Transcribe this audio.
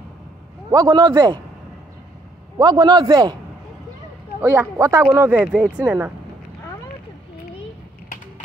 Wọ guọnọ vẹ? Wọ guọnọ vẹ? Oya, wọ ta guọnọ vẹ, vẹ etinẹ na.